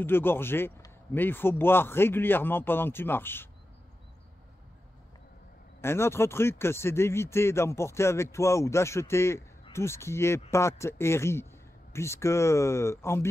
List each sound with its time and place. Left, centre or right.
0.0 s speech: centre
5.8 s speech: centre